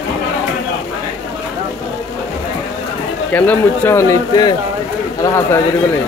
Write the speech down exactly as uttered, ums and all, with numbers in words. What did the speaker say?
কেন মুচ্ছ নিতে আর হাসা করে বলে।